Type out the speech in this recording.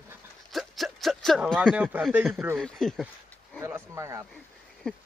Cek cek cek cek. Hawane obate iki, Bro. Melok semangat.